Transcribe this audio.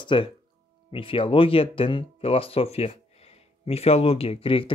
Мифология, дін, философия. Мифология — гректік.